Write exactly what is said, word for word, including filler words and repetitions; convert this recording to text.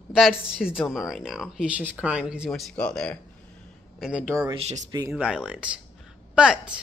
That's his dilemma right now. He's just crying because he wants to go out there. And the door was just being violent. But